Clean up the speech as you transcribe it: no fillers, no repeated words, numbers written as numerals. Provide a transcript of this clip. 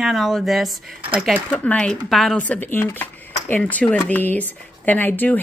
On all of this, like I put my bottles of ink in two of these. Then I do